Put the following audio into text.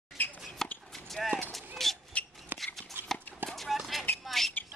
Good. Don't rush it. Come on.